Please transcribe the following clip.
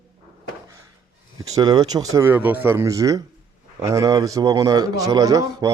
Yüksel evet çok seviyor dostlar müziği. Ayhan abisi bak ona çalacak.